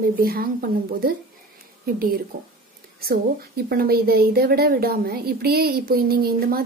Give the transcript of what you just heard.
இப்படி ஹேங் பண்ணும்போது இப்படி இருக்கும். ஸோ இப்போ நம்ம இதை விட விடாமல் இப்படியே இப்போ நீங்கள் இந்த மாதிரி.